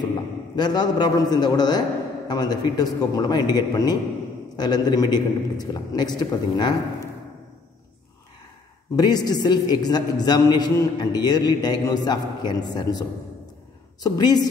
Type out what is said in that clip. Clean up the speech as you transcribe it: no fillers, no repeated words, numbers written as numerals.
சொல்லலாம். வேறு ஏதாவது ப்ராப்ளம்ஸ் இருந்தால் கூட அதை நம்ம இந்த ஃபீட்டோஸ்கோப் மூலமாக இண்டிகேட் பண்ணி அதிலேருந்து ரெமெடியை கண்டுபிடிச்சிக்கலாம். நெக்ஸ்ட்டு பார்த்தீங்கன்னா breast self examination and early diagnosis of கேன்சர்னு சொல்லுவோம். So breast